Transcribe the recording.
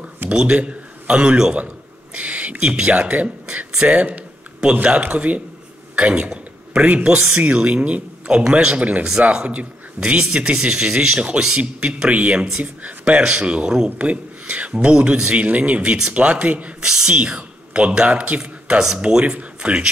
Буде анульовано. І п'яте – це податкові канікули. При посиленні обмежувальних заходів 200 тисяч фізичних осіб-підприємців першої групи будуть звільнені від сплати всіх податків та зборів, включаючи.